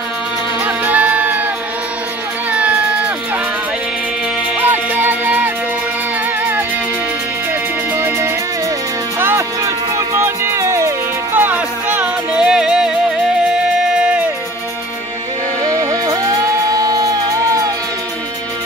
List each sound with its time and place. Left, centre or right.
0.7 s music: centre
2.5 s a sound: centre
4.6 s music: right
7.9 s music: right
9.6 s music: right
11.3 s music: right
12.4 s music: centre
15.6 s music: right